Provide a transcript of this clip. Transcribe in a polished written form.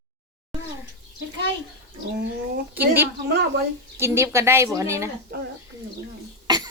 เฮ็ดไข่ โอ้ กินดิบ ของเราบ่ กินดิบก็ได้บ่อันนี้นะ เอาแล้วกินหนู